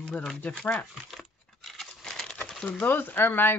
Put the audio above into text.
A little different. So those are my